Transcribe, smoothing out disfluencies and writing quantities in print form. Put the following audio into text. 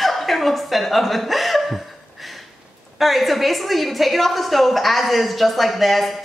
I almost said oven. All right, so basically you can take it off the stove as is, just like this.